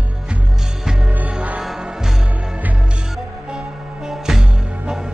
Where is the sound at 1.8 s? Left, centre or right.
Centre.